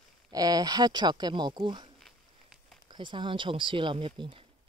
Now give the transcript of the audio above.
Hedgehog 嘅蘑菇，佢生喺松樹林入邊。